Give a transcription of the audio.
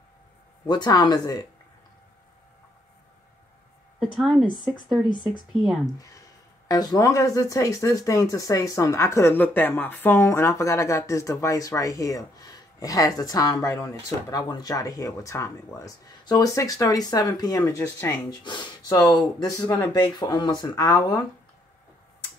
What time is it? The time is 6:36 p.m. As long as it takes this thing to say something. I could have looked at my phone and I forgot I got this device right here. It has the time right on it too, but I wanted y'all to hear what time it was. So it's 6:37 p.m. It just changed. So this is going to bake for almost an hour.